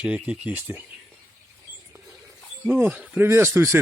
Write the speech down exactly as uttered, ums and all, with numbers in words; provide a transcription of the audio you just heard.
Які кисти. Ну, приветствую.